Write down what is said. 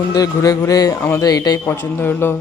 ঘুরে ঘুরে আমাদের এটাই পছন্দ হলো।